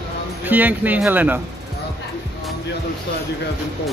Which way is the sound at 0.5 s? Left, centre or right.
Centre.